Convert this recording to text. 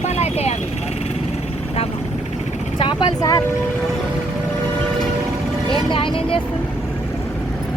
చేపలు అయితే అవి చేపలు సార్. ఏంది ఆయన ఏం చేస్తుంది?